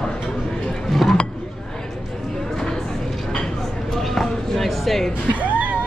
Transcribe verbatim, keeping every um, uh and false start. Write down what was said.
Nice save.